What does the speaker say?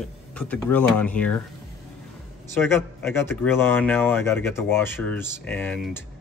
Put the grill on here. So I got the grill on now. I got to get the washers and